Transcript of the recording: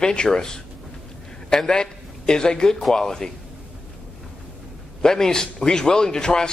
Adventurous. And that is a good quality. That means he's willing to try